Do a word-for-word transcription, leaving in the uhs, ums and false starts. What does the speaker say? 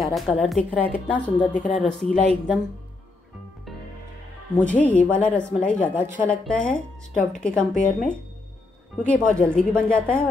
प्यारा कलर दिख रहा है, कितना सुंदर दिख रहा है, रसीला एकदम। मुझे ये वाला रसमलाई ज़्यादा अच्छा लगता है स्टफ्ड के कंपेयर में, क्योंकि ये बहुत जल्दी भी बन जाता है।